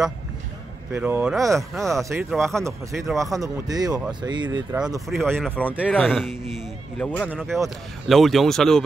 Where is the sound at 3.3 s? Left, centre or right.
Centre.